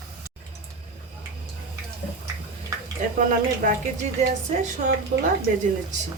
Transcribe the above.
এখন আমি বাকি যেটা আছে সবগুলা ভেজে নিচ্ছি।